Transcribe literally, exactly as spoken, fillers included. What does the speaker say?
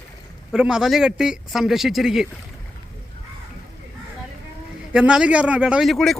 ഒരു മതിൽ കെട്ടി സംരക്ഷിച്ചിരിക്കും. എന്നാലും കയറണം, വിടവിൽ കൂടി.